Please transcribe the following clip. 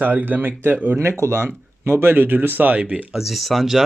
Sergilemekte örnek olan Nobel Ödülü sahibi Aziz Sancar.